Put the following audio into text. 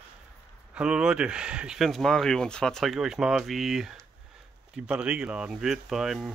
Hallo Leute, ich bin's Mario und zwar zeige ich euch mal, wie die Batterie geladen wird beim